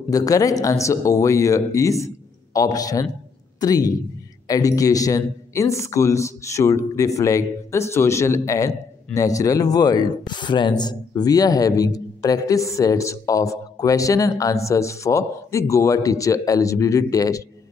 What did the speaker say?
The correct answer over here is option 3. Education in schools should reflect the social and natural world. Friends, we are having practice sets of question and answers for the Goa Teacher Eligibility Test.